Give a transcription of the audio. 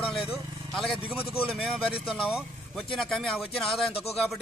లేదు. అలాగే దిగుమతి కూలు మేమే భరిస్తున్నాము. వచ్చిన ఆదాయం తక్కువ కాబట్టి.